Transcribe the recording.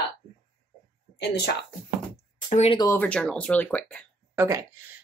In the shop. And we're going to go over journals really quick. Okay.